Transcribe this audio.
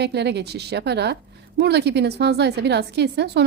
İlmeklere geçiş yaparak buradaki ipiniz fazlaysa biraz kesin. Sonra